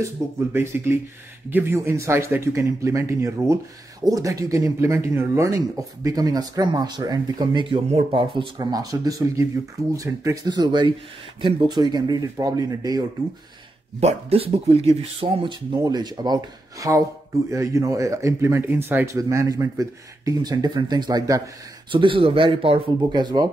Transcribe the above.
This book will basically give you insights that you can implement in your role, or that you can implement in your learning of becoming a Scrum Master and make you a more powerful Scrum Master. This will give you tools and tricks. This is a very thin book, so you can read it probably in a day or two. But this book will give you so much knowledge about how to implement insights with management, with teams and different things like that. So this is a very powerful book as well.